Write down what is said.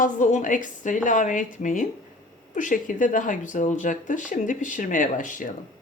Fazla un ekstra ilave etmeyin. Bu şekilde daha güzel olacaktır. Şimdi pişirmeye başlayalım.